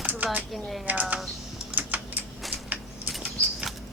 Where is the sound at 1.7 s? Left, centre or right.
Right.